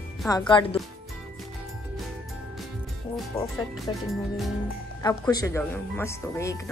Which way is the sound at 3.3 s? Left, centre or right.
Centre.